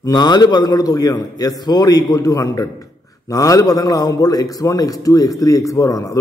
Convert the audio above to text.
നാല് പദങ്ങളുടെ തുകയാണ്. S4 equal to 100. നാല് പദങ്ങളാവുമ്പോൾ x1, x2, x3, x4 ആണ്. അത്.